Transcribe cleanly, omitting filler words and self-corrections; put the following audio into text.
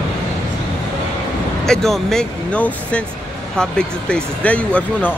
It don't make no sense how big this place is. There you, if you're on the